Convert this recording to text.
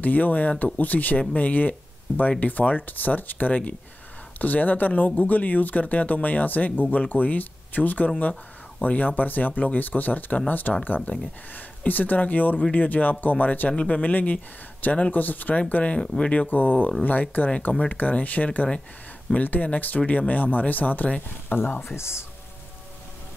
दिए हुए हैं तो उसी शेप में ये by default search करेगी। तो ज़्यादातर लोग गूगल ही यूज़ करते हैं, तो मैं यहाँ से गूगल को ही चूज़ करूँगा और यहाँ पर से आप लोग इसको सर्च करना स्टार्ट कर देंगे। इसी तरह की और वीडियो जो आपको हमारे चैनल पे मिलेंगी। चैनल को सब्सक्राइब करें, वीडियो को लाइक करें, कमेंट करें, शेयर करें। मिलते हैं नेक्स्ट वीडियो में, हमारे साथ रहें। अल्लाह हाफिज़।